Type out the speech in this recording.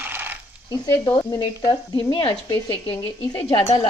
इसे 2 मिनट तक धीमी आंच पे सेकेंगे। इसे ज़्यादा